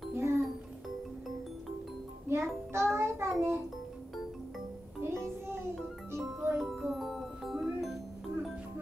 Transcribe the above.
いや、やっと会えたね。嬉しい。行こう行こう。うん。